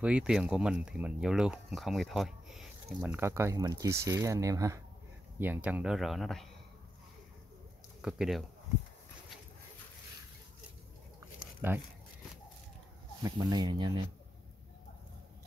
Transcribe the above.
Ví tiền của mình thì mình giao lưu, không thì thôi. Thì mình có cây thì mình chia sẻ anh em ha. Dàn chân đỡ rỡ nó đây, cực kỳ đều. Đấy, Mac Bunny này nha anh em.